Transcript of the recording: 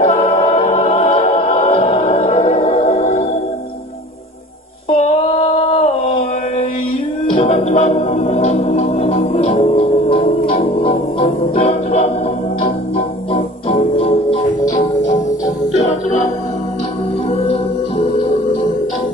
For you.